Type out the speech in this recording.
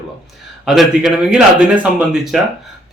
അതെത്തിക്കണമെങ്കിൽ അതിനെ സംബന്ധിച്ച